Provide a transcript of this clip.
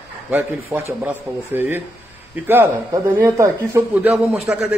Vai aquele forte abraço pra você aí. E, cara, a cadelinha tá aqui. Se eu puder, eu vou mostrar a cadelinha.